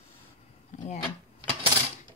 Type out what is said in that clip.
Ayan.